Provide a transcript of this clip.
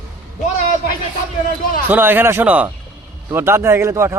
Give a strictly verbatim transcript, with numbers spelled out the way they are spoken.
শোনো, এখানে শোনো, তোমার দাঁত দেখা গেলে তোমার।